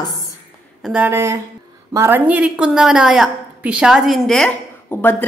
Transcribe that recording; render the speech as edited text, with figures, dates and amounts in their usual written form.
എന്താണ്? മറഞ്ഞിരിക്കുന്നവനായ പിശാചിന്റെ.